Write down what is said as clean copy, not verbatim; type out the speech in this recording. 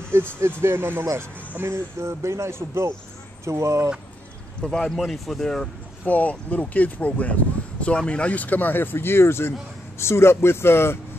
It's there nonetheless. I mean, the Bay Knights were built to provide money for their fall little kids programs. So, I mean, I used to come out here for years and suit up with